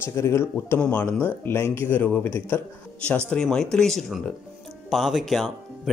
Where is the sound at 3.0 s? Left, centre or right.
Centre.